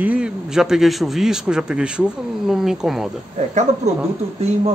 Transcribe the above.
Já peguei chuvisco, já peguei chuva, não me incomoda. É, cada produto tem uma